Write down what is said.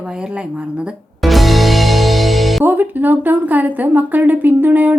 വൈറലായി മാറുന്നത്. Covid lockdown കാലത്ത് മക്കളുടെ പിന്തുണയോടെ.